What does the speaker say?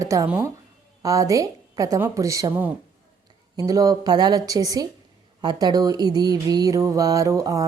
వాడతామో అదే ప్రథమ పురుషము. ఇందులో పదాలు వచ్చేసి అతడు, ఇది, వీరు, వారు,